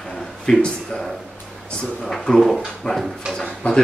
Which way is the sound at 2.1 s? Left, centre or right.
Centre.